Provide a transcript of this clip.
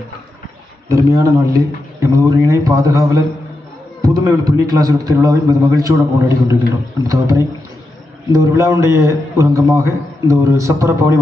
அருமையான நாளிலே எமது ஒரு இணை பாதுகாவலர் புதுமை புண்ணிய கிளாஸ் திருவிழாவை மிக மகிழ்ச்சியோடு கொண்டாடி கொண்டிருக்கின்றோம். அன்பு தகப்பனே, இந்த ஒரு விழாவுடைய ஒரு அங்கமாக இந்த ஒரு சப்பர பவனி.